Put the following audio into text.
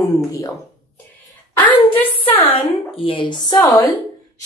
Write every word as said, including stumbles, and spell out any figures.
And the sun, y el sol.